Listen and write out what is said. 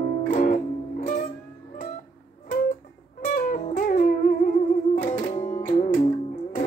(no speech)